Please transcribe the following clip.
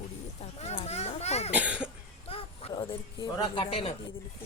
করিয়ে তারপর রান্না হবে। ওদেরকে ওরা কাটে না। দিয়ে দিল।